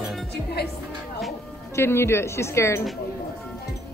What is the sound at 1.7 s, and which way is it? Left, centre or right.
Speech, left.